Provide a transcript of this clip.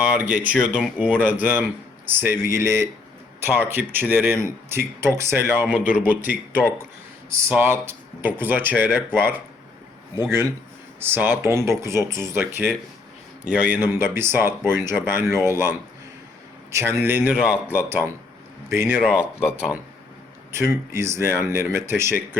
Geçiyordum, uğradım. Sevgili takipçilerim, TikTok selamıdır bu TikTok. Saat 9'a çeyrek var. Bugün saat 19.30'daki yayınımda bir saat boyunca benle olan, kendini rahatlatan, beni rahatlatan tüm izleyenlerime teşekkür.